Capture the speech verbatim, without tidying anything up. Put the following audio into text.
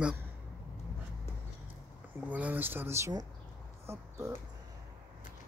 Donc voilà l'installation. Hop.